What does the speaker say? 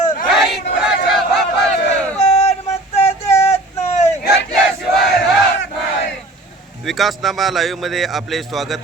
नाही कुणाच्या बापाचं. कोण म्हणतं देत नाही, घेतल्याशिवाय राहत नाही. विकासनामा लाईव्हमध्ये आपले स्वागत.